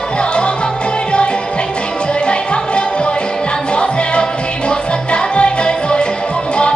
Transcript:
Nở hoa khắp núi đồi, cánh chim trời bay khắp nước đồi, làn gió reo khi mùa xuân đã tới nơi rồi. Bông hoa.